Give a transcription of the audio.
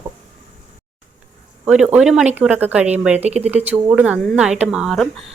ഒരു മണിക്കൂറൊക്കെ കഴിയുമ്പോഴത്തേക്ക് ഇതിന്റെ ചൂട് നന്നായിട്ട് മാറും.